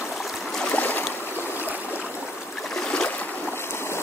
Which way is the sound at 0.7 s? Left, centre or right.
Left.